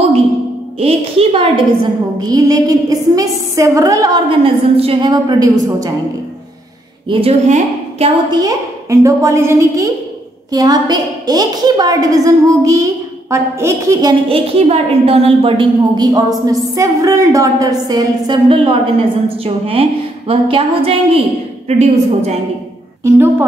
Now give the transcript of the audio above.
होगी, एक ही बार डिवीजन होगी, लेकिन इसमें सेवरल ऑर्गेनिजम्स जो है वह प्रोड्यूस हो जाएंगे। ये जो है क्या होती है एंडोपॉलीजेनी की, कि यहाँ पे एक ही बार डिवीजन होगी और एक ही, यानी एक ही बार इंटरनल बडिंग होगी और उसमें several daughter cell, several organisms जो हैं वह क्या हो जाएंगी, प्रोड्यूस हो जाएंगी।